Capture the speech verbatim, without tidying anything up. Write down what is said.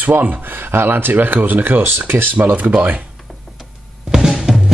One, Atlantic Records, and of course, Kiss My Love Goodbye.